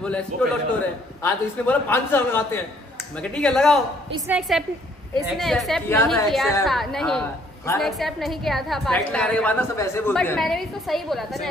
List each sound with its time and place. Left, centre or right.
0.3 s a man's voice: right
1.2 s a man's voice: centre